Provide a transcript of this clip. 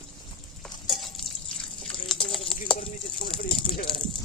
Booking করে নিয়েছি, খুঁজে বেড়াচ্ছি।